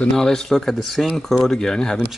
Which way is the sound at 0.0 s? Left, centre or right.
Centre.